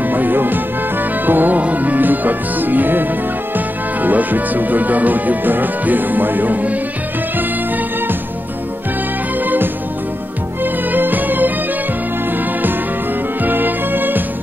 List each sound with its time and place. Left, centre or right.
0.0 s music: right
1.6 s music: right
3.5 s speech: right
10.6 s music: right
13.4 s music: right